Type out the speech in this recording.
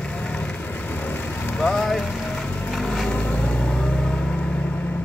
Bye.